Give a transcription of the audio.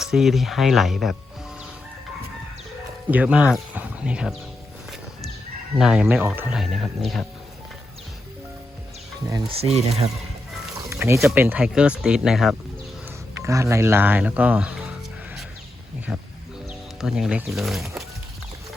ซี่ที่ให้ไหลแบบ เยอะมากนี่ครับ หน้ายังไม่ออกเท่าไหร่นะครับนี่ครับ แนนซี่นะครับ อันนี้จะเป็น Tiger Stitch นะครับ ก้านลายๆแล้วก็ นี่ครับ ต้นยังเล็กอยู่เลย